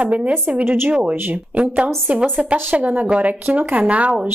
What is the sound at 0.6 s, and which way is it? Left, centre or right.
Speech, right.